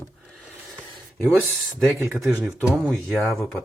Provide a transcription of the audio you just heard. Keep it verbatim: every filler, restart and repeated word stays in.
І ось декілька тижнів тому я випадково.